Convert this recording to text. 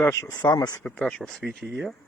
Саме святе, що в світі є.